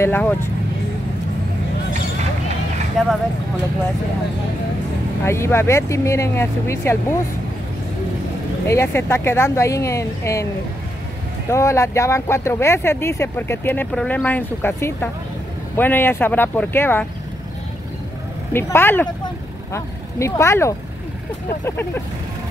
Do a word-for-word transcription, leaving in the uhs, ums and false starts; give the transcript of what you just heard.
De las ocho. Ya va a ver cómo lo que va a decir. Allí va Betty, miren, a subirse al bus. Ella se está quedando ahí en, en, en todas las, ya van cuatro veces, dice, porque tiene problemas en su casita. Bueno, ella sabrá por qué va. Mi palo. ¿Ah? Mi palo.